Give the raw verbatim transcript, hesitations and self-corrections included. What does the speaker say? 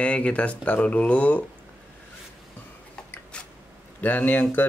Oke, kita taruh dulu. Dan yang